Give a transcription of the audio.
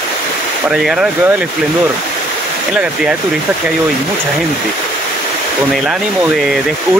Para llegar a la Cueva del Esplendor, en la cantidad de turistas que hay hoy, mucha gente, con el ánimo de descubrir.